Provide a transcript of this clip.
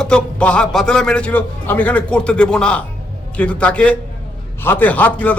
তো বাতেলা মেরেছিল, আমি এখানে করতে দেব না, কিন্তু তাকে হাতে হাত মিলাতে।